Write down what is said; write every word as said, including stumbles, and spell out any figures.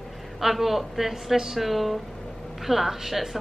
I bought this little plush. It's a